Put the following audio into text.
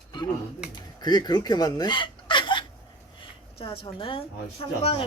그게 뭔데? 그게 그렇게 많네? 자, 저는 아, 쉽지 삼광을.